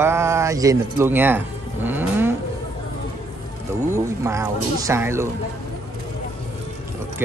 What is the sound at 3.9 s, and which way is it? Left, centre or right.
Speech, centre.